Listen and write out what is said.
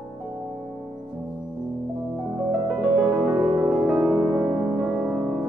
(no speech)